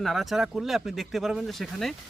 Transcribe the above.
নাড়াচাড়া করলে আপনি দেখতে পারবেন যে সেখানে